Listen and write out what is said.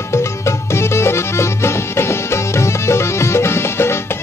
(no speech)